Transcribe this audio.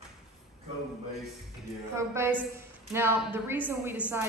Cove base, yeah. Cove base. Now, the reason we decided